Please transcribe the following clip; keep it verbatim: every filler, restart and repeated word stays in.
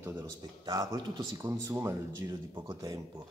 Dello spettacolo, tutto si consuma nel giro di poco tempo.